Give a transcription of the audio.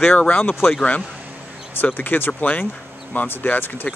They're around the playground, so if the kids are playing, moms and dads can take